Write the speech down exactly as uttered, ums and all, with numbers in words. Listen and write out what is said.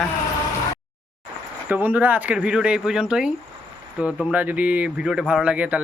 তো বন্ধুরা, আজকের ভিডিওটা এই পর্যন্তই। তো তোমরা যদি ভিডিওটা ভালো লাগে তাহলে।